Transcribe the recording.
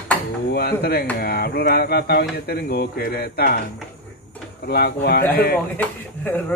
Oh, anter ya, aku ora tau nyetir nggawa geretan. Perlakuane. Wonge.